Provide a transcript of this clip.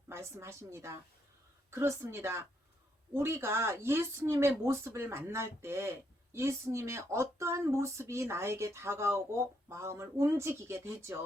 말씀하십니다. 그렇습니다. 우리가 예수님의 모습을 만날 때 예수님의 어떠한 모습이 나에게 다가오고 마음을 움직이게 되죠.